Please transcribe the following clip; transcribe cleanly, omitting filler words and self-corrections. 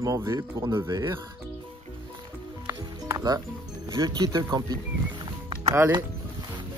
M'en vais pour Nevers. Là, je quitte le camping. Allez.